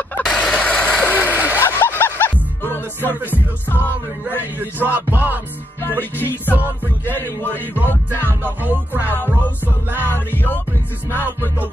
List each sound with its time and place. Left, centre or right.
0.2 s a sound: centre
0.6 s vehicle: centre
1.0 s a sound: left
1.3 s a sound: right
1.6 s music: left
4.3 s music: right
5.8 s music: left
6.5 s music: right
7.2 s music: left
8.6 s music: right
10.0 s music: left